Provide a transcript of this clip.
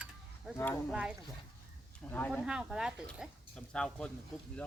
เขาสิบอกลายเขาบอก คนเฮาก็ลายเติบเด้ คำเช้าคนกรุ๊ปนี่